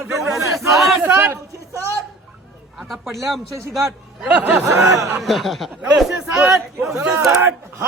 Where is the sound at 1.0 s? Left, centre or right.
Right.